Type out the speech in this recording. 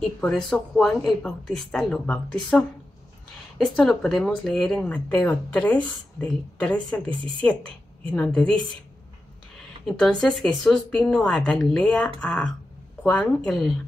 Y por eso Juan el Bautista lo bautizó. Esto lo podemos leer en Mateo 3, del 13 al 17, en donde dice: Entonces Jesús vino a Galilea a Juan el